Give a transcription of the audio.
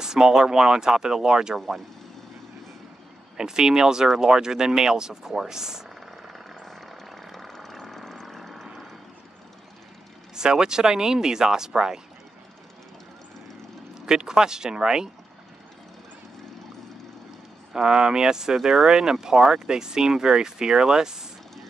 Smaller one on top of the larger one. And females are larger than males, of course. So what should I name these osprey? Good question, right? Yes, so they're in a park. They seem very fearless.